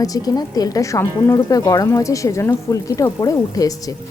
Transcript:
হয়েছে কিনা। তেলটা সম্পূর্ণরূপে গরম হয়েছে, সেজন্য ফুলকিটা ওপরে উঠে এসছে।